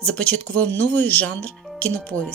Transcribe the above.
Започаткував новий жанр кіноповість.